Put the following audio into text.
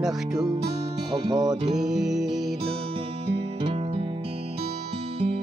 Нахту хободиду.